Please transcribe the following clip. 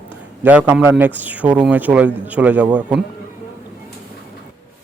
যাই হোক, আমরা নেক্সট শোরুমে চলে চলে যাব এখন।